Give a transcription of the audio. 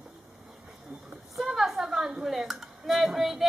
Sava, savantule, n-ai vreo idee?